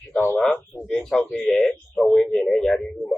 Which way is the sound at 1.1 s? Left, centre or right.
Centre.